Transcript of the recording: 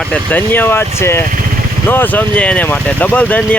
માટે ધન્યવાદ છે, ન સમજે એને માટે ડબલ ધન્યવાદ.